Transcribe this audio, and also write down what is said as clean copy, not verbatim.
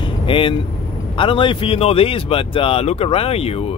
And I don't know if you know this, but look around you.